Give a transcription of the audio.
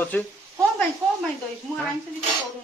ଅଛି। କଣ ପାଇଁ ଦହି? ମୁଁ ଆଇଁଷ କିଛି କରୁନି।